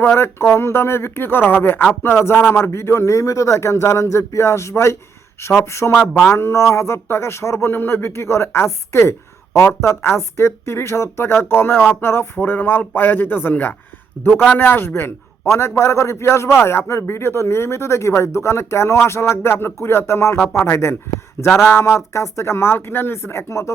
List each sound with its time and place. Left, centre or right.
0.0 s a man's voice: left